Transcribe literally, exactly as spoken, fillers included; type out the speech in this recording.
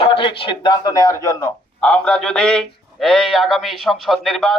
সঠিক সিদ্ধান্ত নেওয়ার জন্য। আমরা যদি এই আগামী সংসদ নির্বাচন।